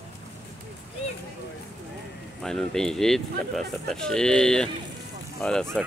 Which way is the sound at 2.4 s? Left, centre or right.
Centre.